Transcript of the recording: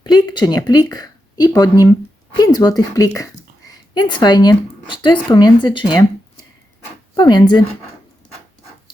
Plik czy nie plik? I pod nim 5 zł plik. Więc fajnie. Czy to jest pomiędzy, czy nie? Pomiędzy.